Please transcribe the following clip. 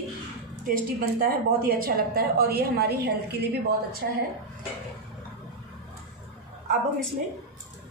Tasty बनता है, बहुत ही अच्छा लगता है और ये हमारी हेल्थ के लिए भी बहुत अच्छा है। अब हम इसमें